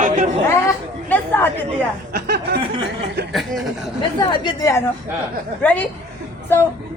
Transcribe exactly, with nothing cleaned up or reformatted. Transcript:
အဲမစပြစ်တယ်မစပြစ်တယ်နော် Ready? So.